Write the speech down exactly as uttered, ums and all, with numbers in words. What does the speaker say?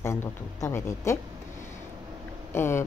Stendo tutta, vedete? Eh,